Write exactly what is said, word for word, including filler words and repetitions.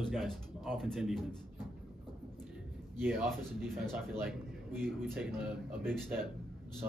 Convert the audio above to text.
Those guys, offense and defense. Yeah, offense and defense, I feel like we, we've taken a, a big step. So.